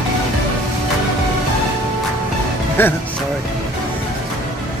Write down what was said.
Sorry.